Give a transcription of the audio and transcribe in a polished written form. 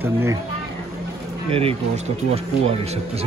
Niin erikoista tuossa puolissa, että se.